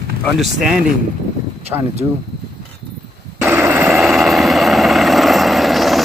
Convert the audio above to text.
Understanding, trying to do.